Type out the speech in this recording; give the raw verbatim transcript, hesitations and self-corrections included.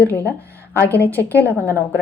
ಇರಲಿಲ್ಲ. ಹಾಗೆಯೇ ಚಕ್ಕೆ ಲವಂಗನ ಒಗ್ಗರಣೆ.